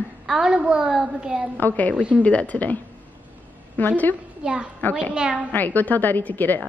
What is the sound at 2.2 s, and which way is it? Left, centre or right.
Speech, left.